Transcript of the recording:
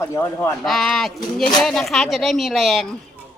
ข้าวเหนียวห่อนๆเนาะ กินเยอะๆนะคะ จะได้มีแรง